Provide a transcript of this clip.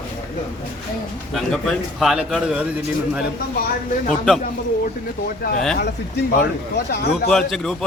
തങ്കപ്പൻ പാലക്കാട് ഏത് ജില്ലയിൽ നിന്നാലും പൊട്ടും. ഗ്രൂപ്പ് കളിച്ച ഗ്രൂപ്പ്.